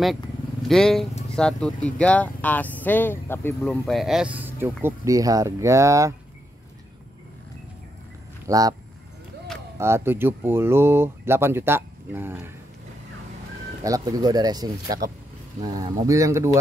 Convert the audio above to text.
Max D13 AC tapi belum PS, cukup di harga 78 juta. Nah, velg juga udah racing, cakep. Nah, mobil yang kedua.